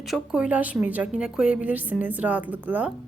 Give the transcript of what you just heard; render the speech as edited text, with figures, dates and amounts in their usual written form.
Çok koyulaşmayacak. Yine koyabilirsiniz rahatlıkla.